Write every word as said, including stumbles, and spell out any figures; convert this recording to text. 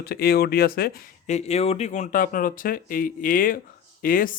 হচ্ছে এওডি আছে। এই এওডি কোণটা আপনার হচ্ছে এই এ এস।